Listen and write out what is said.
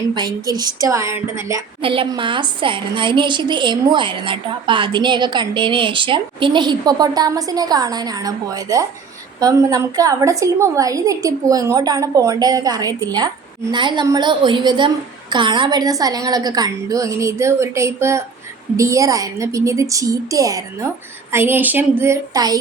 ഭയങ്കര ഇഷ്ടമായതുകൊണ്ട് നല്ല നല്ല മാസായിരുന്നു. അതിനുശേഷം ഇത് എമു ആയിരുന്നു കേട്ടോ. അപ്പോൾ അതിനെയൊക്കെ കണ്ടതിന് ശേഷം പിന്നെ ഹിപ്പോപ്പൊട്ടാമസിനെ കാണാനാണ് പോയത്. അപ്പം നമുക്ക് അവിടെ ചെല്ലുമ്പോൾ വഴി തെറ്റിപ്പോവും, എങ്ങോട്ടാണ് പോകേണ്ടതെന്നൊക്കെ അറിയത്തില്ല. എന്നാൽ നമ്മൾ ഒരുവിധം കാണാൻ പറ്റുന്ന സ്ഥലങ്ങളൊക്കെ കണ്ടു. അങ്ങനെ ഇത് ഒരു ടൈപ്പ് ഡിയർ ആയിരുന്നു. പിന്നെ ഇത് ചീറ്റയായിരുന്നു. അതിനുശേഷം ഇത്.